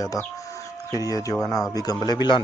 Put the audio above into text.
ज़्यादा। फिर ये जो है ना अभी गमले भी लाने।